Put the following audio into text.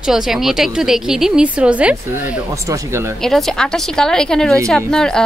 চলছে। আমি এটা একটু দেখিয়ে দিই, মিস রোজের। এটা 88 কালার। এটা হচ্ছে 88 কালার। এখানে রয়েছে আপনার।